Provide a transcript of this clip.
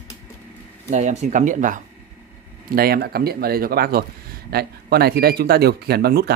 Đây em xin cắm điện vào. Đây em đã cắm điện vào đây cho các bác rồi. Đấy, con này thì đây chúng ta điều khiển bằng nút.